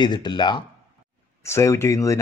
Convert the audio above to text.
ചെയ്തിട്ടില്ല. സേവ് ചെയ്യുന്നതിന്.